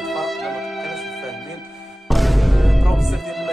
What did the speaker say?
تفارقنا، ما بقيناش متفاهمين، طراو بزاف ديال.